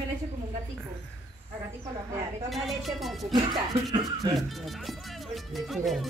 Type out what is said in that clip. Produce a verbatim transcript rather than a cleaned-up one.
Leche como un gatico. A gatico la madre. Toma leche con cuquita.